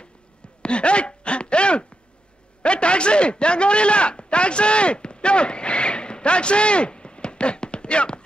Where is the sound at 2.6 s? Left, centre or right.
Left.